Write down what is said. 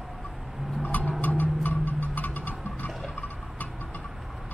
(no speech)